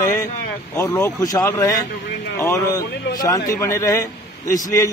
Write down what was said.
रहे और लोग खुशहाल रहें और शांति बनी रहे, तो इसलिए।